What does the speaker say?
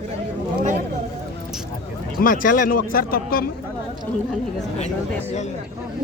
అమ్మా చెల్లె, నువ్వు ఒకసారి తప్పుకోమ్మా.